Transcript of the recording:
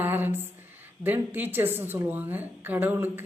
Parents, தென் டீச்சர்ஸ்னு சொல்லுவாங்க. கடவுளுக்கு.